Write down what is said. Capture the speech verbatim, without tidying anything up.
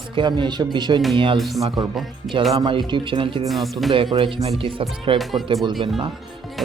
আজকে আমি এসব বিষয় নিয়ে আলোচনা করব। যারা আমার ইউটিউব চ্যানেলটিতে নতুন, দয়া করে চ্যানেলটি সাবস্ক্রাইব করতে ভুলবেন না।